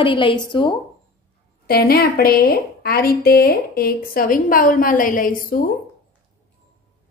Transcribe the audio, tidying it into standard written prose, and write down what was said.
કરી લઈશું. તેને આપણે આ રીતે એક સર્વિંગ બાઉલમાં લઈ લઈશું.